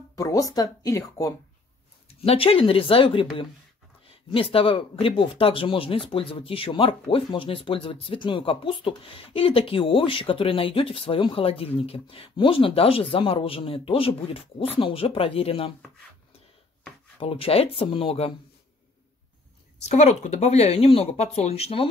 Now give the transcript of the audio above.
Просто и легко. Вначале нарезаю грибы. Вместо грибов также можно использовать еще морковь, можно использовать цветную капусту или такие овощи, которые найдете в своем холодильнике. Можно даже замороженные, тоже будет вкусно, уже проверено. Получается много. В сковородку добавляю немного подсолнечного